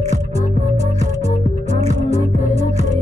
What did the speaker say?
I'm only good at